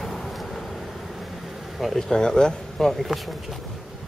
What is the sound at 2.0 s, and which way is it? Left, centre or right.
Speech, centre.